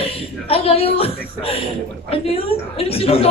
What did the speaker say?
Ano yung sinasabi?